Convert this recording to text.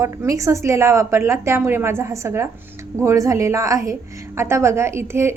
Mix असलेला वापरला, त्यामुळे माझा हा सगळा घोळ झालेला आहे. आता बघा इथे.